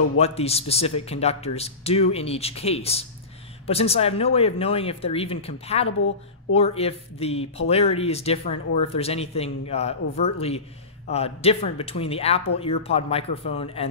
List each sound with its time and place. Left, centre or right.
0.2 s a man's voice: centre